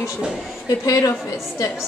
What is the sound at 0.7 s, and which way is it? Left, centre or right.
Speech, left.